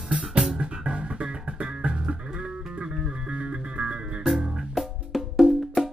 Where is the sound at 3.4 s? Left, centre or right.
Right.